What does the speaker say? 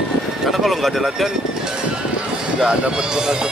Karena kalau nggak ada latihan, nggak dapat.